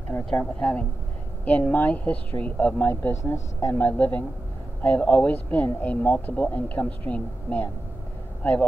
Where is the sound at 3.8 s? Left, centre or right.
Left.